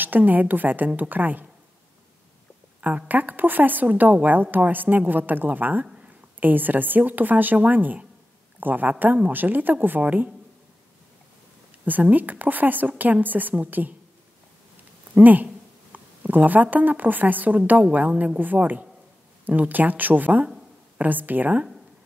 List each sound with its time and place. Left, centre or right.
0.0 s a woman's voice: right
3.1 s a woman's voice: right
12.0 s a woman's voice: right
15.1 s a woman's voice: right